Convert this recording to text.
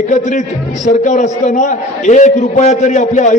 एकत्रित सरकार असताना एक रुपया तरी आपल्या.